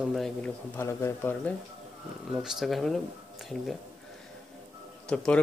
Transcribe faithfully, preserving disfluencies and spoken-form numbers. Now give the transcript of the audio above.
তোমরা এগুলো খুব ভালো করে পড়বে, মুখস্থ করে ফেলবে। তো পরে।